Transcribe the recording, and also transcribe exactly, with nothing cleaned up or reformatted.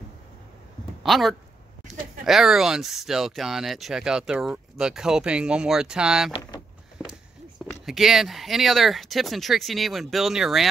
Onward. Everyone's stoked on it. Check out the, the coping one more time. Again, any other tips and tricks you need when building your ramp?